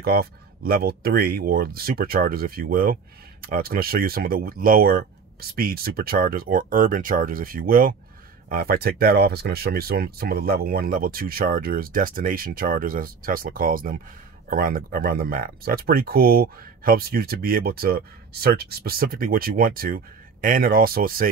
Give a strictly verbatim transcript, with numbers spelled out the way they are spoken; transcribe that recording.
Off level three, or the superchargers, if you will. Uh, it's gonna show you some of the lower speed superchargers or urban chargers, if you will. Uh, if I take that off, it's gonna show me some, some of the level one, level two chargers, destination chargers, as Tesla calls them, around the, around the map. So that's pretty cool. Helps you to be able to search specifically what you want to, and it also saves